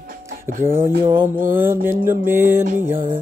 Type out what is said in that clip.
Girl, you're one in a million.